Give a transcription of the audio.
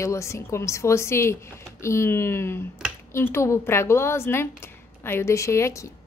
Assim, como se fosse em tubo pra gloss, né? Aí eu deixei aqui.